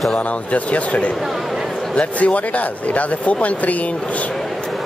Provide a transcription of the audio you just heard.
Was announced just yesterday. Let's see what it has. It has a 4.3 inch